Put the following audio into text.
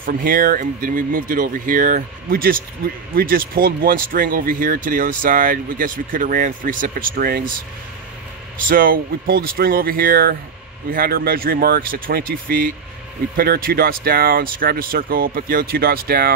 From here, and then we moved it over here. We just pulled one string over here to the other side. We guess we could have ran three separate strings. So we pulled the string over here. We had our measuring marks at 22 feet. We put our two dots down, scribed a circle, put the other two dots down.